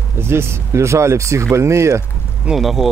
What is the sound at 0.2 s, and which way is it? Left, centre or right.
Speech, right.